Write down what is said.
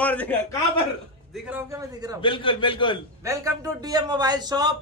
और जगह कहाँ पर दिख रहा हूँ क्या मैं? दिख रहा हूँ बिल्कुल बिल्कुल। Welcome to DM mobile shop.